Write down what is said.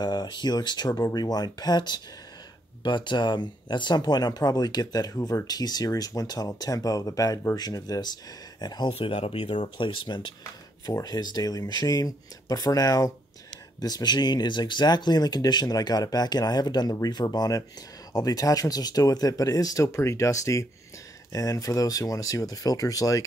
Helix Turbo Rewind Pet. But at some point I'll probably get that Hoover T-Series Windtunnel Tempo, the bag version of this, and hopefully that'll be the replacement for his daily machine. But for now, this machine is exactly in the condition that I got it back in. I haven't done the refurb on it. All the attachments are still with it, but it is still pretty dusty. And for those who want to see what the filter's like,